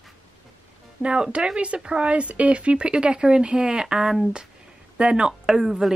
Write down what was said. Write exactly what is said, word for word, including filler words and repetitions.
Now, don't be surprised if you put your gecko in here and they're not overly